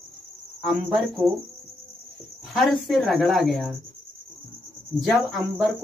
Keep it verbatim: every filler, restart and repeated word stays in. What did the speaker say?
अंबर को फर से रगड़ा गया, जब अंबर।